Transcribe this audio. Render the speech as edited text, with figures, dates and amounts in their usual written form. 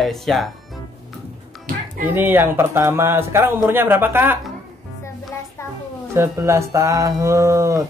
Malaysia. Ini yang pertama. Sekarang umurnya berapa, Kak? 11 tahun. 11 tahun.